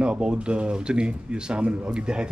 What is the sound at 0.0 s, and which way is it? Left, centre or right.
A man's voice, right.